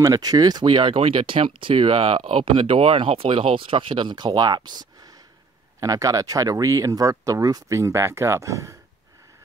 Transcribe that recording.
Moment of truth, we are going to attempt to open the door, and hopefully the whole structure doesn't collapse. And I've got to try to re-invert the roof being back up.